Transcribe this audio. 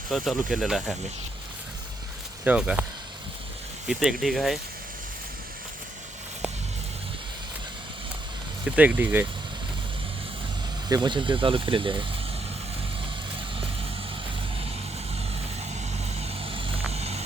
कळ चालू केलेला आहे आम्ही. तेव्हा का इथे एक ढीग आहे, तिथे एक ढीग आहे. ते मशीन ते चालू केलेले आहे.